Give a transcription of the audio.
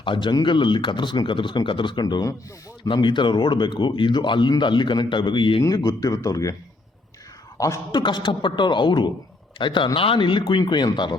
ಆ ಜಂಗಲಲ್ಲಿ ಕತ್ತರಿಸ್ಕೊಂಡು ಕತ್ತರಿಸ್ಕೊಂಡು ಕತ್ತರಿಸ್ಕೊಂಡು ನಮ್ಗೆ ಈ ಥರ ರೋಡ್ ಬೇಕು, ಇದು ಅಲ್ಲಿಂದ ಅಲ್ಲಿ ಕನೆಕ್ಟ್ ಆಗಬೇಕು, ಹೆಂಗೆ ಗೊತ್ತಿರುತ್ತೆ ಅವ್ರಿಗೆ? ಅಷ್ಟು ಕಷ್ಟಪಟ್ಟವ್ರು ಅವರು, ಆಯಿತಾ? ನಾನು ಇಲ್ಲಿ ಕುಯ್ ಕುಯ್ ಅಂತ ಇರೋದು.